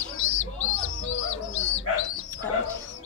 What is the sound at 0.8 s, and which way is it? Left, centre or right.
Bird, left.